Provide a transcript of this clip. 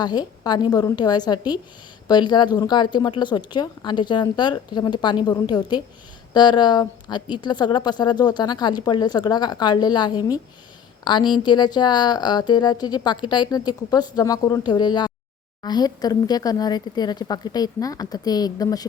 आहे पाणी भरून ठेवायसाठी. पहिले त्याला धुवून काढते म्हटलं स्वच्छ आणि त्याच्यानंतर त्याच्यामध्ये पाणी भरून ठेवते. तर इथला सगळा पसारा जो होता ना खाली पडलेला सगळा काढलेला आहे मी. आणि तेलाचे जे पाकिट आहेत ना ते खूपच जमा करून ठेवलेले आहेत. तर मी काय करणार आहे, ते तेलाचे पाकिट आहेत ना आता ते एकदम असे.